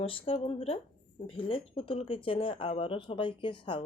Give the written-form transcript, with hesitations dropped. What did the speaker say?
নমস্কার বন্ধুরা, ভিলেজ পুতুল কিচেনে আবারও সবাইকে স্বাগত।